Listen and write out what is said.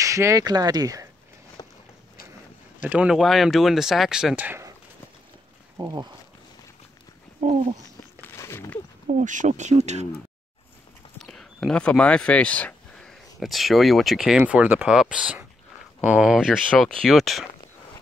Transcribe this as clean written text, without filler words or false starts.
Shake, laddie. I don't know why I'm doing this accent. Oh. Oh. Oh, so cute. Enough of my face. Let's show you what you came for, the pups. Oh, you're so cute.